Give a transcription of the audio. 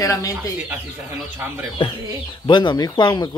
Sinceramente. Así se hacen los chambres, pues. Sí. Bueno, a mí Juan me